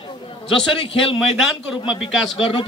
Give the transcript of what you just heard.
जसरी खेल मैदानको रूपमा विकास गर्नु।